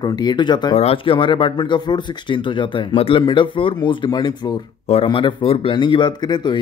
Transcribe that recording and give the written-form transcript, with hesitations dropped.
28 हो जाता है और आज के हमारे अपार्टमेंट का फ्लोर 16 हो जाता है, मतलब middle floor most demanding floor. और हमारे फ्लोर प्लानिंग की बात करें तो।